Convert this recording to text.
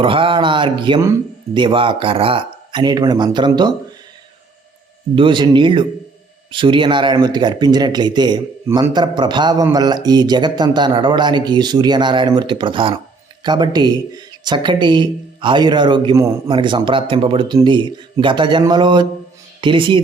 గృహాణార్ఘ్యం దివాకర అనేటువంటి మంత్రంతో దోసి నీళ్లు సూర్యనారాయణమూర్తికి అర్పించినట్లయితే మంత్ర ప్రభావం వల్ల ఈ జగత్తంతా నడవడానికి సూర్యనారాయణమూర్తి ప్రధానం. కాబట్టి చక్కటి ఆయురారోగ్యము మనకి సంప్రాప్తింపబడుతుంది. గత జన్మలో తెలిసి